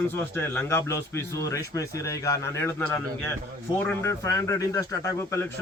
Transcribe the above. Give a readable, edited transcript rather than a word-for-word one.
ಅಷ್ಟೇ, ಲಂಗ blouse piece, ರೇಷ್ಮೆ ಸೀರೆ. ಈಗ ನಾನು ಹೇಳಿದ್ನಲ್ಲ ನಿಮ್ಗೆ, 400, 500 ಇಂದ ಸ್ಟಾರ್ಟ್ ಆಗೋ ಕಲೆಕ್ಷನ್.